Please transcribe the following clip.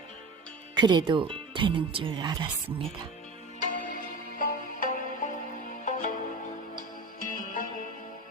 그래도 되는 줄 알았습니다.